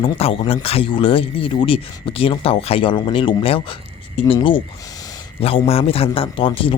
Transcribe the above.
น้องเต่ากำลังไข่อยู่เลย นี่ดูดิ เมื่อกี้น้องเต่าไข่หย่อนลงมาในหลุมแล้ว อีกหนึ่งลูก เรามาไม่ทันตอนที่น้อง